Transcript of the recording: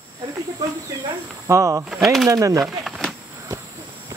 Ada tiket 115 kan? Oo. Ay, hindi.